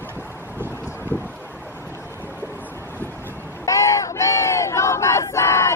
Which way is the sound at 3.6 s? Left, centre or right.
Left.